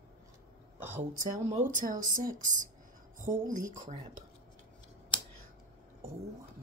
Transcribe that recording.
Hotel Motel 6. Holy crap. Oh.